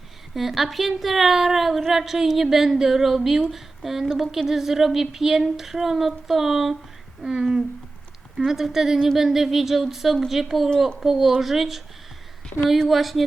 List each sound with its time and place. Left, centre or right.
0.3 s a woman's voice: centre
12.9 s a woman's voice: centre